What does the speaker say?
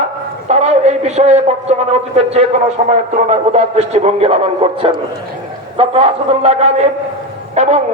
তারাও এই বিষয়ে বর্তমানে অতীতের যে কোনো সময়ের তুলনায় উদার দৃষ্টিভঙ্গি লালন করছেন। ডক্টর আসাদুল্লাহ গালিব এবং